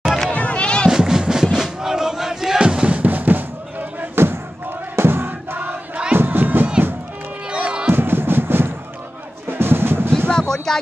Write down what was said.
คิดว่าผลการ